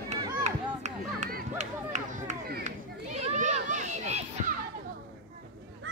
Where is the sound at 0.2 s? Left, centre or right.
Right.